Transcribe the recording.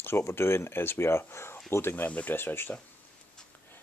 So what we're doing is we are loading the memory address register.